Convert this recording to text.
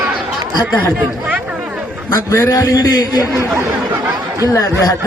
ಅದನ್ನ ಹಾಡ್ತೀನಿ. ಮತ್ ಬೇರೆ ಹಾಡು ಹಿಡಿ. ಇಲ್ಲ ರೀ.